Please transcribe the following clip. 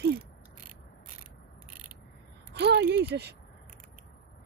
Oh, jezus.